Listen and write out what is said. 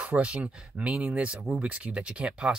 Crushing, meaningless Rubik's Cube that you can't possibly.